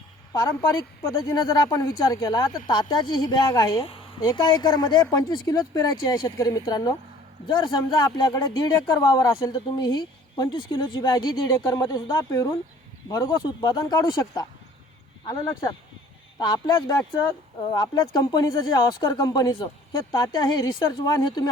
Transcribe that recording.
पारंपरिक पद्धतीनं जर आपण विचार केला तर तात्याची ही बॅग आहे, एका एकरमध्ये 25 किलोच पेरायची आहे शेतकरी मित्रांनो. जर समजा आपल्याकडे 1.5 एकर वावर असेल तर तुम्ही ही 25 किलोची बॅग ही 1.5 एकरमध्ये सुद्धा पेरून भरघोस उत्पादन काढू शकता. आलं लक्षात? तर आपल्याच बॅगचं, आपल्याच कंपनीचं जे ऑस्कर कंपनीचं हे तात्या हे रिसर्च वान हे तुम्ही.